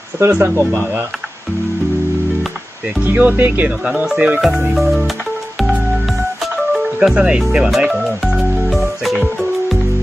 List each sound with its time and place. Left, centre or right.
0.2 s speech: right
3.0 s speech: right
3.9 s speech: centre
4.4 s speech: centre
6.8 s speech: centre
8.4 s music: centre